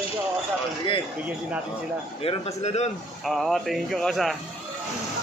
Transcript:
Thank you, Kosa. Sige. Bigyan din natin sila. Meron pa sila doon. Oo, thank you, Kosa.